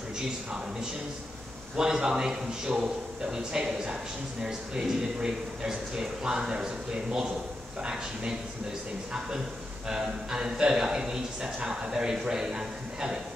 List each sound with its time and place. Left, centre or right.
1.8 s a man's voice: centre
9.8 s a man's voice: centre